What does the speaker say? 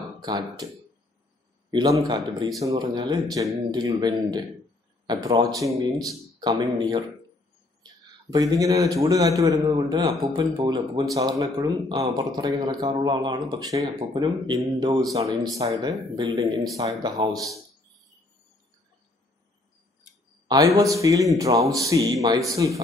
കാറ്റ്, ഇളം കാറ്റ്. ബ്രീസ് എന്ന് പറഞ്ഞാൽ gentle wind. Approaching means coming near. അപ്പോൾ ഇതിങ്ങനെ ചൂട് കാറ്റ് വരുന്നത് കൊണ്ട് അപ്പൂപ്പൻ പോലും, അപ്പൂപ്പൻ സാധാരണ എപ്പോഴും പുറത്തിറങ്ങി നടക്കാറുള്ള ആളാണ്. പക്ഷേ അപ്പൂപ്പനും ഇൻഡോഴ്സ് ആണ്, inside building, inside the house. I was feeling drowsy myself.